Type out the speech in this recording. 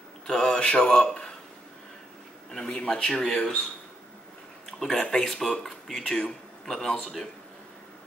To show up, and I'm eating my Cheerios, looking at Facebook, YouTube, nothing else to do.